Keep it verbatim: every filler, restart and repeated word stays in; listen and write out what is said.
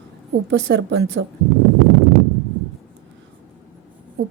उपसरपंच.